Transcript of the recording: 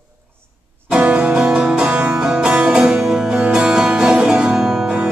(no speech)